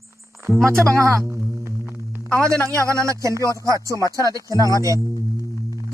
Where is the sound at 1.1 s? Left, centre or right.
Right.